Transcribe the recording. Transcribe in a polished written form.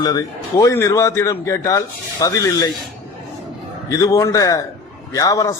உள்ளது. கோயில் நிர்வாகத்திடம் கேட்டால் பதில் இல்லை. இதுபோன்ற வியாபார.